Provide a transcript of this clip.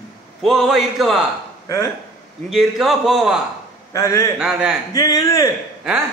போகவா இருக்கவா? இங்க இருக்கவா போகவா? நான் தான். இங்கே இரு.